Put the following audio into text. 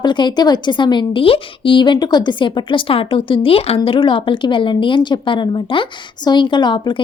లోపలికైతే వచ్చేసామండి. ఈవెంట్ కొద్దిసేపట్లో స్టార్ట్ అవుతుంది, అందరూ లోపలికి వెళ్ళండి అని చెప్పారనమాట. సో ఇంకా లోపలికి.